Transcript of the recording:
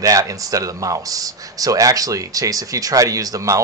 That instead of the mouse. So actually, Chase, if you try to use the mouse